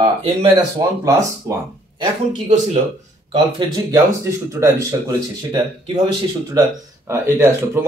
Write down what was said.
n minus 1 plus 1। এখন কি করছিল কার্ল ফ্রেডরিক গাউস যে সূত্রটা আবিষ্কার করেছে, সেটা কিভাবে সেই সূত্রটা এটা আসলো?